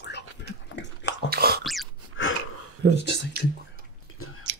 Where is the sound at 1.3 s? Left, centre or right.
Right.